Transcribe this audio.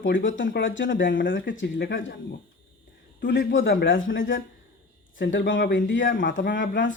পরিবর্তন করার জন্য ব্যাংক ম্যানেজারকে চিঠি লেখা জানবো। টু লিখবো the branch manager, Central Bank of India, Mathabhanga branch,